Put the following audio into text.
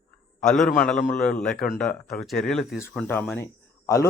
అల్లూరు మండలంలో లేకుండా తగు చర్యలు తీసుకుంటామని అల్లూరు.